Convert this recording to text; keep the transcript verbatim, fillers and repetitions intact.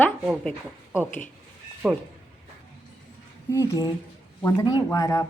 ಹೋಗಬೇಕು. Okay, good. ಹೀಗೆ ಒಂದನೇ ವಾರ.